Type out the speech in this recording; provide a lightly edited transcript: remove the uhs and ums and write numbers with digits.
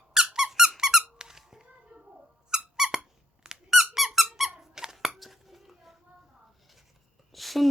Şimdi.